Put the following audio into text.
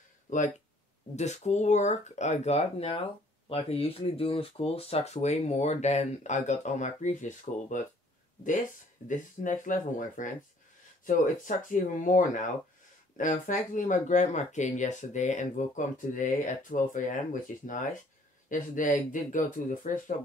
Like, the schoolwork I got now, like I usually do in school, sucks way more than I got on my previous school. But this is next level, my friends. So it sucks even more now. Thankfully, my grandma came yesterday and will come today at 12 a.m., which is nice. Yesterday I did go to the thrift shop.